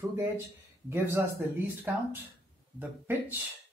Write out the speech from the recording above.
Screw gauge gives us the least count, the pitch.